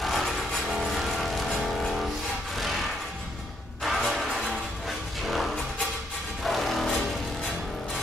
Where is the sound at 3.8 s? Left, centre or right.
Centre.